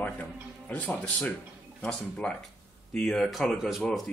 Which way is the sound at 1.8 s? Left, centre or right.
Centre.